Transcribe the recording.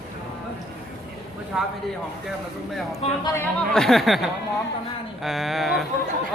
เมื่อเช้าไม่ได้หอมแก้มแล้วก็แม่หอมแก้ม หอมก็แล้ว หอมหอมต่อหน้านี่ อ่า